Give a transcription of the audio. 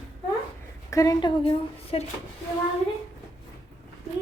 Current ಹೋಗ್ಯಾವ. ಸರಿ. ಯಾವಾಗ್ರಿ?